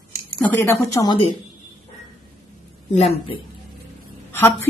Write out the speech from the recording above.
দেখো, এটা হচ্ছে আমাদের ল্যাম্প্রে। হাফ।